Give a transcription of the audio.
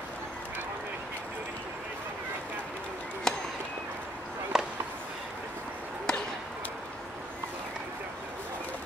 And I'm going to keep doing it as many times as I can in those 3 minutes. So,